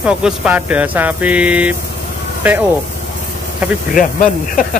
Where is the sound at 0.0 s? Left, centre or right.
Centre.